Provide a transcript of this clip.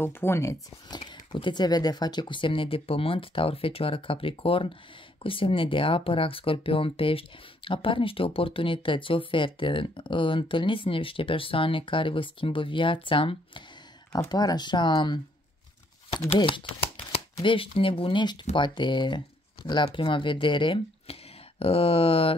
Propuneți. Puteți avea de-a face cu semne de pământ, Taur, Fecioară, Capricorn, cu semne de apă, Rac, Scorpion, Pești. Apar niște oportunități, oferte, întâlniți niște persoane care vă schimbă viața. Apar așa vești, vești nebunești poate la prima vedere.